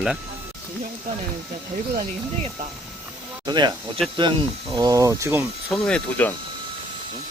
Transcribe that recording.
진형 오빠는 진짜 데리고 다니기 힘들겠다. 선우야, 어쨌든 지금 선우의 도전. 응?